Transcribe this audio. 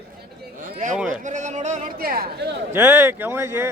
ಜೈ ಕೆವ ಜೈ.